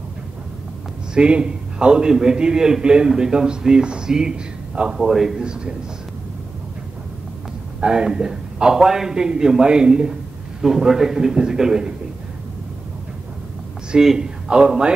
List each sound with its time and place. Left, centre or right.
1.1 s a man's voice: centre
4.9 s a man's voice: centre
7.8 s a man's voice: centre
13.9 s speech: centre